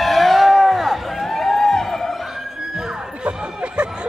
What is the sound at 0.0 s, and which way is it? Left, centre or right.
Music, centre.